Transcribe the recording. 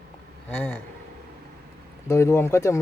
โดยรวมก็จะ